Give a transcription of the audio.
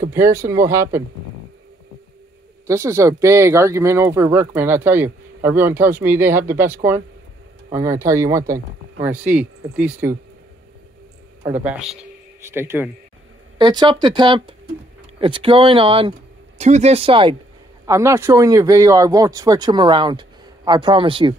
Comparison will happen. This is a big argument over Workman, I tell you. Everyone tells me they have the best corn. I'm going to tell you one thing. We're going to see if these two are the best. Stay tuned. It's up to temp. It's going on to this side. I'm not showing you a video. I won't switch them around. I promise you.